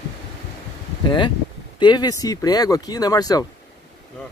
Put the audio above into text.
É. Teve esse prego aqui, né, Marcelo?